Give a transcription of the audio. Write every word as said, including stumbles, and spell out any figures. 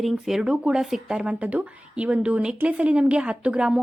Rings ಎರಡೂ ಕೂಡ ಸಿಗ್ತಾ ಇರುವಂಥದ್ದು. ಈ ಒಂದು ನೆಕ್ಲೆಸಲ್ಲಿ ನಮಗೆ ಹತ್ತು ಗ್ರಾಮು.